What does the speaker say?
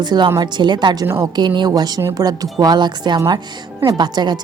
ফেলছিল আমার ছেলে, তার জন্য ওকে নিয়ে ওয়াশরুমে পুরো ধোয়া লাগছে আমার, মানে বাচ্চা কাচ্চা।